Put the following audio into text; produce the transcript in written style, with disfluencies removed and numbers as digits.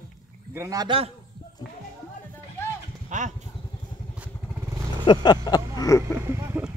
Granada. Ha?